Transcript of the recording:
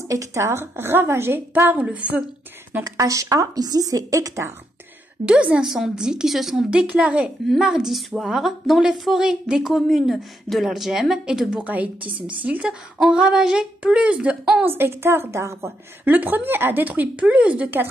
Hectares ravagés par le feu. Donc HA, ici, c'est hectares. Deux incendies qui se sont déclarés mardi soir dans les forêts des communes de Lardjem et de Bouqaïd Tissemsilt ont ravagé plus de 11 hectares d'arbres. Le premier a détruit plus de 4